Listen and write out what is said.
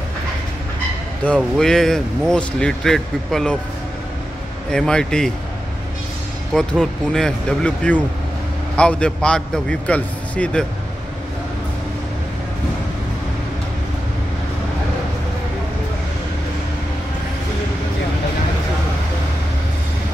The way most literate people of MIT, Kothrud, Pune, WPU, how they park the vehicles. See the.